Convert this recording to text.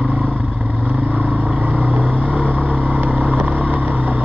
(no speech)